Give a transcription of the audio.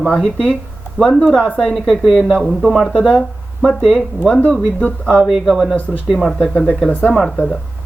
ಮಾಹಿತಿ ಒಂದು ರಾಸಾಯನಿಕ ಕ್ರಿಯೆಯನ್ನು ಉಂಟು ಮಾಡ್ತದ ಮತ್ತು ಒಂದು ವಿದ್ಯುತ್ ಆವೇಗವನ್ನು ಸೃಷ್ಟಿ ಮಾಡ್ತಕ್ಕಂಥ ಕೆಲಸ ಮಾಡ್ತದ.